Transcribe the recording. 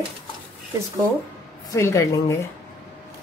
इसको फिल कर लेंगे।